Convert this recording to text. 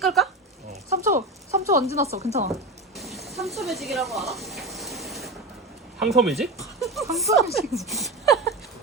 끌까? 어. 3초. 3초 안 지났어. 괜찮아. 3초 매직이라고 알아? 항서매직? 항상.